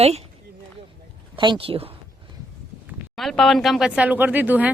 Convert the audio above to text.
Thank you. માલ પાવાનું કામકાજ ચાલુ કરી દીધું હે.